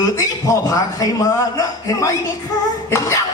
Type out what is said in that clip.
ดูสิพ่อพาใครมานะ เห็นไหม เพคะ เห็นยัง